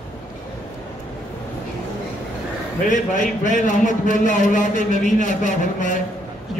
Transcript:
मेरे भाई फैज़ अहमद को अल्लाह औलाद नरीना अता फरमाए।